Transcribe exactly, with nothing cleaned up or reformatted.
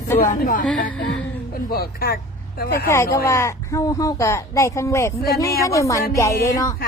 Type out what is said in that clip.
ส่วน บอก เพิ่นบอกคักแต่ว่า คล้ายๆกับว่าเฮาเฮาก็ได้ครั้งแรกมันก็ยังทันได้มั่นใจเลยเนาะ